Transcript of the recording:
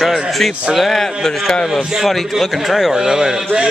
Got it cheap for that, but it's kind of a funny looking trailer though, ain't it?